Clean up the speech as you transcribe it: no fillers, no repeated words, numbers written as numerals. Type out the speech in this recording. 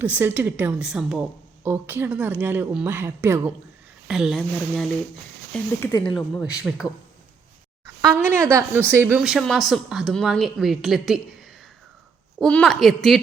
Result കിട്ടിയാൽ മതി. സംഭവം ഓക്കെ ആണെന്ന് അറിഞ്ഞാൽ ഉമ്മ ഹാപ്പിയാകും. അല്ല എന്നറിഞ്ഞാൽ എന്തൊക്കെ തന്നെ ഉമ്മ വിഷമിക്കും. അങ്ങനെ അതാ നുസൈബും ഷമ്മാസും അതും വാങ്ങി വീട്ടിലെത്തി. ഉമ്മ എത്തിയിട്ട്.